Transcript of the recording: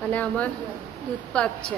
અને આમાં દૂધપાક છે.